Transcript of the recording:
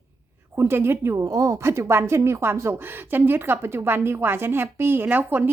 คุณจะยึดอยู่ โอ้ ปัจจุบันฉันมีความสุข ฉันยึดกับปัจจุบันดีกว่า ฉัน happy แล้วคนที่